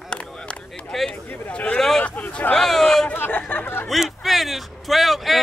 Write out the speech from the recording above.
In case you don't know, we finished 12.